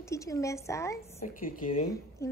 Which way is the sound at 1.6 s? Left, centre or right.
Left.